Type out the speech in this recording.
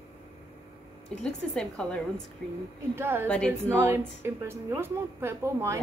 It looks the same color on screen. It does, but it's not in person. Yours more purple, mine.